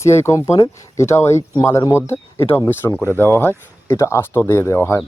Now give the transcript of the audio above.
কোম্পানির, এটাও এই মালের মধ্যে এটাও মিশ্রণ করে দেওয়া হয়, এটা আস্ত দিয়ে দেওয়া হয়।